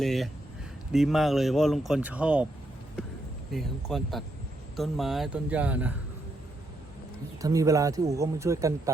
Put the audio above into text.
ดีมากเลยเพราะลุงกรชอบ นี่ลุงกรตัดต้นไม้ต้นหญ้านะ ถ้ามีเวลาที่อู่ก็มาช่วยกันตัด